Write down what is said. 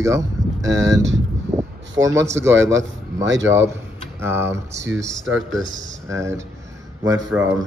Go. And 4 months ago, I left my job to start this and went from